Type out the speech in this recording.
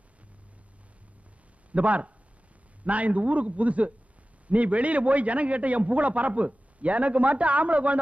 இந்த பார், நான் இந்த ஊருக்கு புதுசு. நீ வெளியில போய் ஜனங்க கிட்ட என் புகழ பரப்பு. எனக்கு மட்டும் ஆம்பளை குழந்தை.